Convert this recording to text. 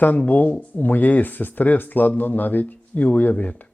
Стан був у моєї сестри, складно навіть і уявити.